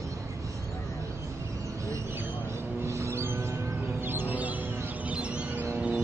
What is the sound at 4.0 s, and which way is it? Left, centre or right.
Music, right.